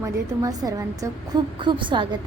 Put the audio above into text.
मध्ये तुम्हा सर्वांचं खूप खूप स्वागत.